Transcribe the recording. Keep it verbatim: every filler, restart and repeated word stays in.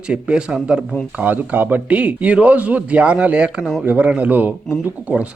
చెప్పే సందర్భం కాదు కాబట్టి ఈ రోజు ధ్యాన లేఖనం వివరణలో ముందుకు కొనసాగుదాం.